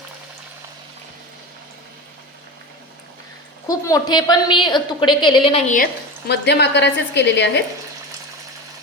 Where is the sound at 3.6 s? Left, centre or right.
Centre.